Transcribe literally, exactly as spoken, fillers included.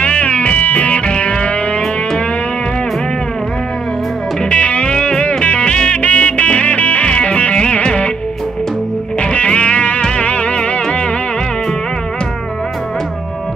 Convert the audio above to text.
(no speech)